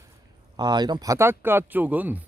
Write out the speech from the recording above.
이런 바닷가 쪽은